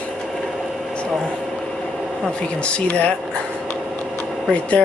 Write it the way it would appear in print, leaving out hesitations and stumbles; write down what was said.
So, I don't know if you can see that right there.